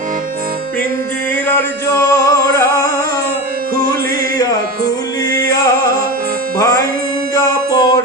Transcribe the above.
পিঞ্জিরার জোড়া খুলিয়া খুলিয়া ভাঙ্গা।